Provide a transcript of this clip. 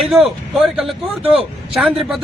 5 కోరికలను కోరుతూ శాంతి.